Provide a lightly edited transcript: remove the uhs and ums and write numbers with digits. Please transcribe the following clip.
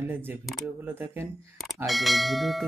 যে ভিডিওগুলো দেখেন, আজ এই ভিডিওতে।